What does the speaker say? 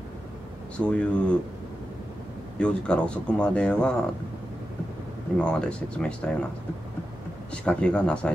そういう4時から遅くまでは今まで説明したような仕掛けがなされ。